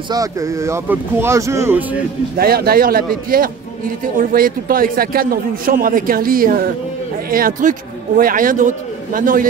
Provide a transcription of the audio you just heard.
Ça, un peuple courageux aussi. D'ailleurs, l'abbé Pierre, on le voyait tout le temps avec sa canne dans une chambre avec un lit et un truc, on voyait rien d'autre. Maintenant, il